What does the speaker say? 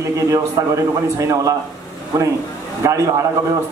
केही व्यवस्था गरेको पनि छैन होला, कुनै गाडी भाडाको व्यवस्था।